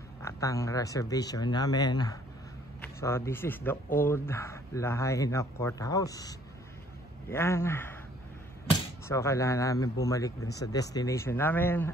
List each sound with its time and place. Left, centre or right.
0.2 s speech: centre
9.0 s speech: centre
10.4 s speech: left
10.7 s speech: centre